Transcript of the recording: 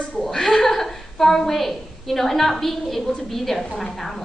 School, far away, and not being able to be there for my family.